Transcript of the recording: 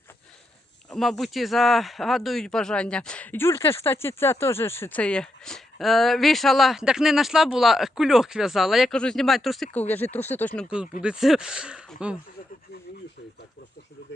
Мабуть, і загадують бажання. Юлька ж, кстати, ця теж ж це є. Вішала, так не знайшла була, кульок в'язала. Я кажу, знімай труси, кажу, в'яжи труси, точно збудеться. Тут не вішають так, просто що людей.